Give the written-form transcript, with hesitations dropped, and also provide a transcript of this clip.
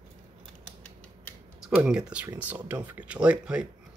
Let's go ahead and get this reinstalled. Don't forget your light pipe.